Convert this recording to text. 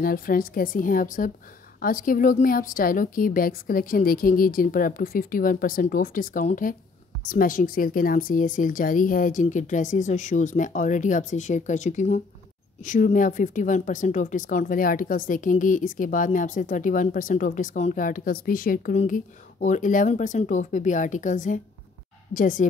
Friends, कैसी हैं आप सब? आज के व्लॉग में आप स्टाइलो की बैग्स कलेक्शन देखेंगे जिन पर up to 51% off discount है। स्मैशिंग सेल के नाम से ये सेल जारी है, जिनके ड्रेसेस और शूज़ मैं ऑलरेडी आपसे शेयर कर चुकी हूँ। शुरू में आप 51% ऑफ डिस्काउंट वाले आर्टिकल्स देखेंगी, इसके बाद मैं आपसे 31% ऑफ डिस्काउंट के आर्टिकल्स भी शेयर करूँगी और 11% ऑफ पे भी आर्टिकल्स हैं, जैसे।